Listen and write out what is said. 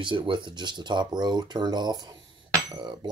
Use it with just the top row turned off.